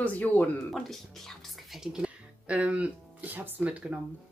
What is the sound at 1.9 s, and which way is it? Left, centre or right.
Speech, centre.